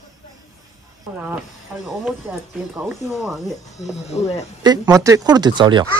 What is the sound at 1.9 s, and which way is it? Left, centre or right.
Speech, centre.